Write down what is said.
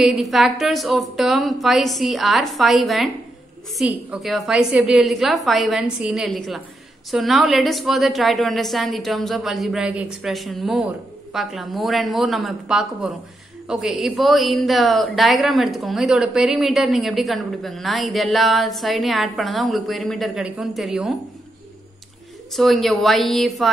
The factors of term 5c are 5 and c. Okay, 5c எப்படி எழுதிக்கலாம்? 5 and c ன்னு எழுதிக்கலாம். So now let us further try to understand the terms of algebraic expression more. பார்க்கலாம், more and more நம்ம இப்ப பார்க்க போறோம். Okay, இப்போ இந்த டயக்ராம் எடுத்துக்கோங்க. இதோட பெரிமீட்டர் நீங்க எப்படி கண்டுபிடிப்பீங்கன்னா, இது எல்லா சைடையும் ஆட் பண்ணாதான் உங்களுக்கு பெரிமீட்டர் கிடைக்கும்னு தெரியும். ஸோ இங்க y